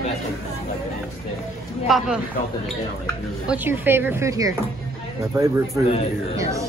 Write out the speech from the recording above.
Papa, what's your favorite food here? My favorite food here? Yes.